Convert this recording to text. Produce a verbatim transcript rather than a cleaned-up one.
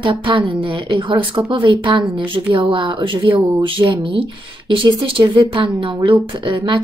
Panny, horoskopowej panny żywioła, żywiołu ziemi. Jeśli jesteście Wy panną lub macie